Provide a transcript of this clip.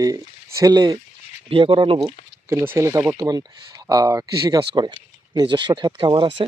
ছেলে বিয়ে করানোবো, কিন্তু ছেলেটা বর্তমান কৃষিকাজ করে, নিজস্ব ক্ষেত খামার আছে।